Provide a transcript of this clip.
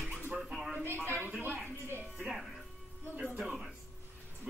Perform a little duet together. Just two of us.